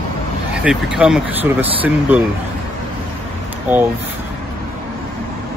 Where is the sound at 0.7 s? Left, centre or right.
Centre.